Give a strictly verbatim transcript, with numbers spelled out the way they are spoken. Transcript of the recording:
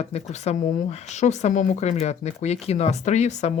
В самому? Що в самому кремлятнику? Які настрої в самому?